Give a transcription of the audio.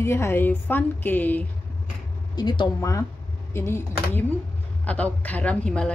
啲係番茄，ini tomat, ini 鹽 atau garam Himalaya.